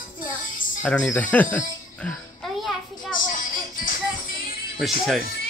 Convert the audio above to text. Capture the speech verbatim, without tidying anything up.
No. I don't either. Oh yeah, I forgot what. What did she tell you?